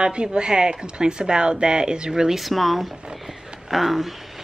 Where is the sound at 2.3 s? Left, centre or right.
Centre.